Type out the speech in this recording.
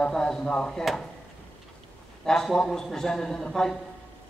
$5,000 cap. That's what was presented in the paper.